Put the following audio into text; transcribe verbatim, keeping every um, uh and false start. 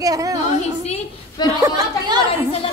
No, y sí, pero ahorita como la Griselda.